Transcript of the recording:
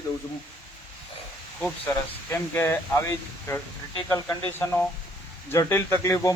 દઉં છું. ખૂબ સરસ, કેમ કે આવી ક્રિટિકલ કન્ડિશનો, જટિલ તકલીફો.